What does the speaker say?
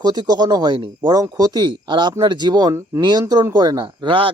ক্ষতি কখনো হয়নি, বরং ক্ষতি আর আপনার জীবন নিয়ন্ত্রণ করে না। রাগ।